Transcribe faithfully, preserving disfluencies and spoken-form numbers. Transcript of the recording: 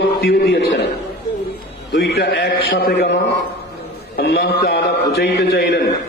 শক্তিও দিয়েছেন। দুইটা একসাথে কেন? আল্লাহ তাআলা বুঝাইতে চাইলেন।